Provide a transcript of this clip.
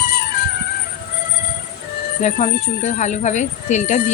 দেখো আমি চুলটা ভালোভাবে তেলটা দিয়ে।